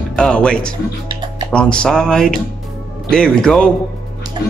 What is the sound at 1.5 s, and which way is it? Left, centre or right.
Speech, centre.